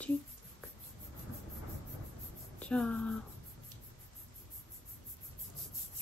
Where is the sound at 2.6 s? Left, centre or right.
Centre.